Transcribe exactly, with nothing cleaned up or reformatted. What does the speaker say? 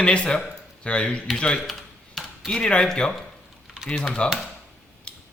했어요. 제가 유- user 일이라 해볼게요. 일, 삼, 사.